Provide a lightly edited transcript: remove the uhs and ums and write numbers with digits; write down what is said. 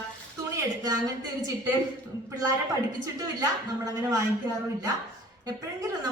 തുണി എടുക്കുക, അങ്ങനത്തെ ഒരു ചിട്ടയും പിള്ളേരെ പഠിപ്പിച്ചിട്ടുമില്ല, നമ്മളങ്ങനെ വാങ്ങിക്കാറുമില്ല. എപ്പോഴെങ്കിലും.